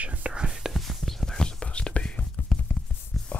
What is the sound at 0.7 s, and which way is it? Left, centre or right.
Whispering, centre.